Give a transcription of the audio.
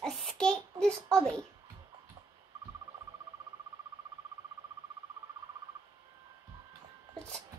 Escape this obby. Let's